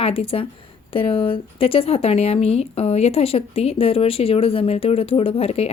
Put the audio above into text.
आधीचा. तर त्याच्याच हाताने आम्ही यथाशक्ती दरवर्षी जेवढं जमेल तेवढं थोडंफार काही.